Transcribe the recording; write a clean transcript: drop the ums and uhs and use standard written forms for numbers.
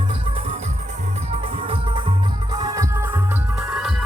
(no speech)